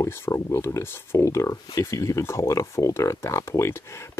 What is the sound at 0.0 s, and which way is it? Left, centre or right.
Speech, left.